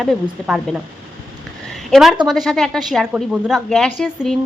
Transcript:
বুঝতে পারবে না। এবার তোমাদের সাথে একটা শেয়ার করি বন্ধুরা, গ্যাসের।